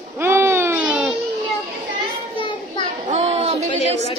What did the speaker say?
अँ, बेबीले।